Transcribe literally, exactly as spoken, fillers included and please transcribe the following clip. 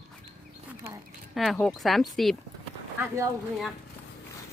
ห้าหกสามสิบ อ่ะเทื่อเอาเนี่ย